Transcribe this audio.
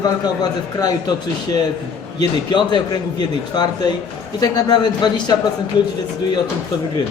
Walka o władzę w kraju toczy się w 1/5 okręgów, w 1/4 i tak naprawdę 20% ludzi decyduje o tym, kto wygrywa.